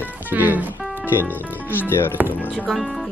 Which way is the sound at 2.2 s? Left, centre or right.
Right.